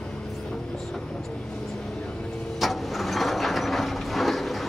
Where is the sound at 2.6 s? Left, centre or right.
Centre.